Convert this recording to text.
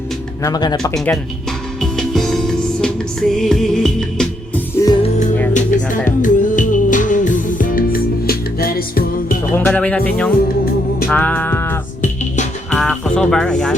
Na maganda pakinggan. Ayan, tingnan tayo. So kung galawin natin yung crossover, ayan.